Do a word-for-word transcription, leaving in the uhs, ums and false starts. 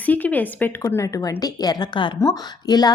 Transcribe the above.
మిక్సీకి వేసి పెట్టుకున్నటువంటి ఎర్రకారము ఇలా.